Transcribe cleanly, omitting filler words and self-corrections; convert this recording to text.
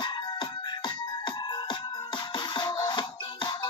(no speech)